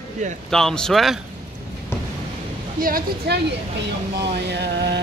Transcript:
Yeah. Dam Square. Yeah, I did tell you it'd be on my.